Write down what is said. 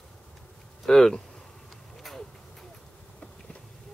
Dude.